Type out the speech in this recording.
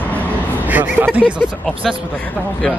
I think he's obsessed with us. What the hell's going